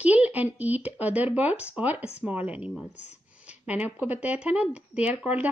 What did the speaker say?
Kill and eat other birds और small animals. मैंने आपको बताया था ना, they are called the